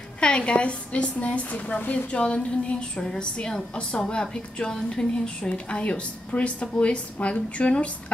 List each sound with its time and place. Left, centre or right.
0.2 s speech: left